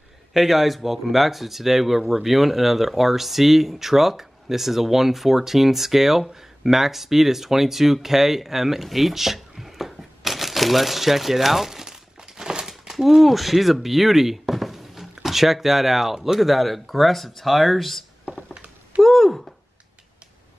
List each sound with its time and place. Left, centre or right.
0.3 s speech: centre
18.2 s a sound: right
19.0 s speech: centre